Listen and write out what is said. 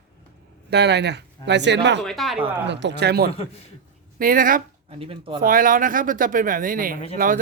ได้อะไรเนี่ยลายเซ็นป่ะ ตัวไอต้าดีกว่า ตกใจหมด นี่นะครับ อันนี้เป็นตัว ฟอยล์เรานะครับมันจะเป็นแบบนี้นี่เรา